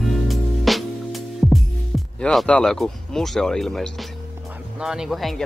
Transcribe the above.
Jaa, täällä on joku museo ilmeisesti. No niinku henkilö.